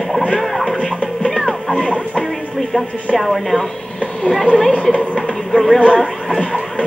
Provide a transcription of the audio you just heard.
No! I have seriously got to shower now. Congratulations, you gorilla.